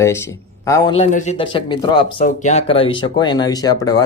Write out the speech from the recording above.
રહેશે. આ ઓનલાઈન અરજી, દર્શક મિત્રો, આપ સૌ ક્યાં કરાવી શકો એના વિશે આપણે વાત.